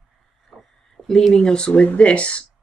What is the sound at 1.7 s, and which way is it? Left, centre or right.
Speech, left.